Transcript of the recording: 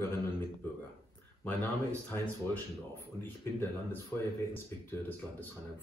Bürgerinnen und Mitbürger. Mein Name ist Heinz Wolschendorf und ich bin der Landesfeuerwehrinspekteur des Landes Rheinland-Pfalz.